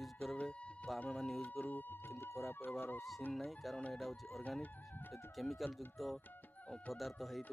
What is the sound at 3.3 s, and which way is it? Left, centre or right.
Speech, centre.